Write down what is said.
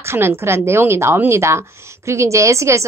하는 그런 내용이 나옵니다. 그리고 이제 에스겔서.